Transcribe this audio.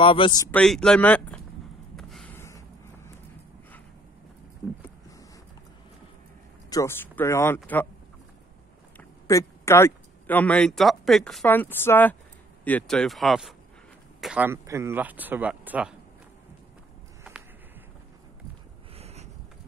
Have a speed limit. Just behind that big gate, I mean that big fence there, you do have camping letter.